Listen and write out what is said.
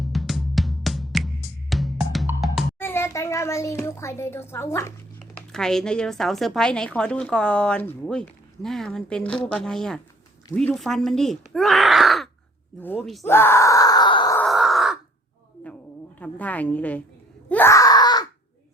แม่แตงกวามารีวิวไข่ไดโนเสาร์อะ ไข่ไดโนเสาร์เซอร์ไพรส์ไหนขอดูก่อนอุ้ยหน้ามันเป็นรูปอะไรอ่ะอุ้ยดูฟันมันดิโอ้มีเสียงโอ้ทำท่าอย่างนี้เลย